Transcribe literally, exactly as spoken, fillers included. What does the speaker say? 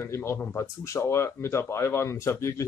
Dann eben auch noch ein paar Zuschauer mit dabei waren. Und ich habe wirklich